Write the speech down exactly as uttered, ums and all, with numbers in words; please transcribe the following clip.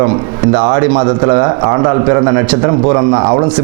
இந்த ஆடி மாதத்தில் ஆண்டாள் பிறந்த நட்சத்திரம் பூரம் தான். அவளும்.